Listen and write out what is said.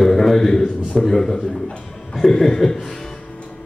はやらないでくれと息子に言われたという。